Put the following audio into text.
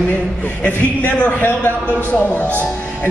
Amen. If he never held out those arms and